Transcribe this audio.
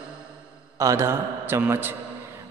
आधा चम्मच।